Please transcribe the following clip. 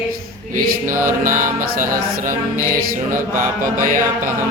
ವಿಷ್ಣೋರ್ನಾಮ ಸಹಸ್ರಂ May ಶೃಣು ಪಾಪಭಯಾಪಹಂ.